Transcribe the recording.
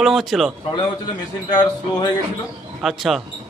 Problem হচ্ছিল? Problem হচ্ছিল, মেশিনটা স্লো হয়ে গেছিলো। আচ্ছা।